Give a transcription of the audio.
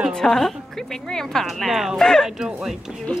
Creepy grandpa laugh. No, I don't like you.